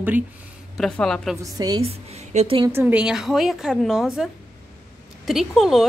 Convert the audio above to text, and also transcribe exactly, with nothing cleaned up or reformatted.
Pra falar pra vocês. Eu tenho também a Hoya carnosa tricolor.